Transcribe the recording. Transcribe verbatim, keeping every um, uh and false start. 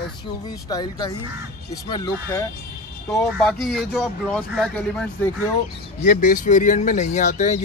S U V style का ही इसमें look है। तो बाकी ये जो आप gloss black elements देख रहे हो, ये बेस वेरिएंट में नहीं आते हैं।